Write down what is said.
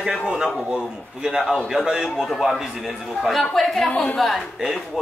Olunaku obwolumu tugenda out, yantwala eri ku bwoto bwa mbizi nenzirukayo. Ngakwerekerako ngaani? Eri ku.